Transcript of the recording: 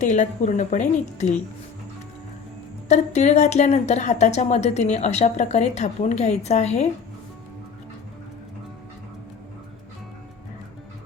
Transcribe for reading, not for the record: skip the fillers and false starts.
तेलात पूर्णपणे निघतील. तर तीळ घातल्यानंतर हाताच्या मदतीने अशा प्रकारे थापून घ्यायचं आहे.